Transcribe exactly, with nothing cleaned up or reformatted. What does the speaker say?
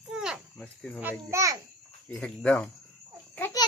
મસ્તીનું લાગ્યું એકદમ. ઘટે.